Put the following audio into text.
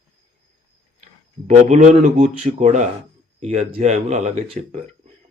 బబులోనును గూర్చి కూడా ఈ అధ్యాయంలో అలాగే చెప్పారు.